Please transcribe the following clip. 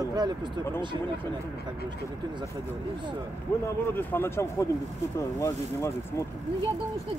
Отправили пустое помещение охранять, как бы, чтобы никто не заходил, и все. Мы наоборот здесь по ночам ходим, кто-то лазит, не лазит, смотрим. Ну, я думаю, что